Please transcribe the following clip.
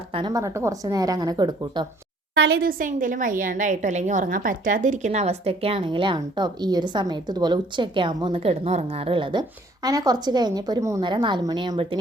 വർത്താനം പറഞ്ഞിട്ട് കുറച്ച് നേരം അങ്ങനെ കിടക്കും കേട്ടോ. തലേ ദിവസം എന്തെങ്കിലും വയ്യാണ്ടായിട്ടോ അല്ലെങ്കിൽ ഉറങ്ങാൻ പറ്റാതിരിക്കുന്ന അവസ്ഥയൊക്കെ ആണെങ്കിലാണ് കേട്ടോ ഈ ഒരു സമയത്ത് ഇതുപോലെ ഉച്ചയൊക്കെ ആകുമ്പോൾ ഒന്ന് കിടന്നുറങ്ങാറുള്ളത്. അങ്ങനെ കുറച്ച് കഴിഞ്ഞപ്പോൾ ഒരു 3:30-4 മണിയാകുമ്പോഴത്തേന്.